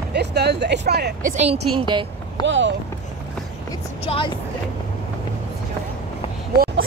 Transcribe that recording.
It's Thursday. It's Friday. It's 18 day. Whoa. It's Jazz Day. Whoa.